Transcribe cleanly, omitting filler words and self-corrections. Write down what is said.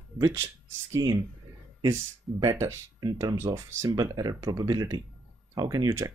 Which scheme is better in terms of symbol error probability? How can you check?